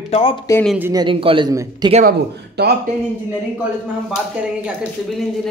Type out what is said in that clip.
Top 10 engineering college में, ठीक है बाबू, top 10 engineering college में हम बात करेंगे कि आखिर सिविल इंजीनियरिंग।